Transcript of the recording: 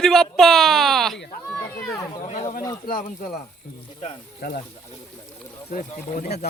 Bappa.